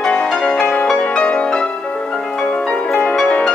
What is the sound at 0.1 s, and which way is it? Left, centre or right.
Music, centre.